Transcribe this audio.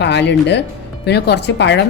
പാലുണ്ട്. പിന്നെ കുറച്ച് പഴം.